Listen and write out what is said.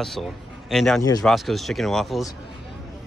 Hustle. And down here is Roscoe's Chicken and Waffles.